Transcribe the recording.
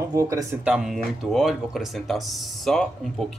Não vou acrescentar muito óleo, vou acrescentar só um pouquinho.